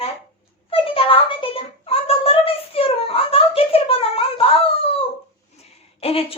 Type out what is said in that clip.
Hadi devam edelim. Mandallarımı istiyorum. Mandal getir bana mandal. Evet.